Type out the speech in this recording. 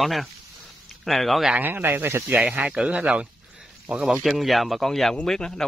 Nè. Cái này là rõ ràng ở đây ta xịt gầy hai cử hết rồi. Còn cái bộ chân giờ bà con giờ cũng biết nữa đâu.